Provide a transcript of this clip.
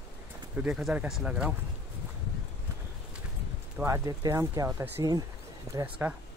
तो देखो ज़रा कैसा लग रहा हूँ। तो आज देखते हैं हम क्या होता है सीन ड्रेस का।